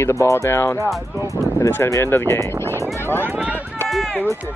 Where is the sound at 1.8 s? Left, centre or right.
Left.